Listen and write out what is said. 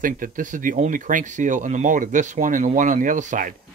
Think that this is the only crank seal in the motor, this one and the one on the other side.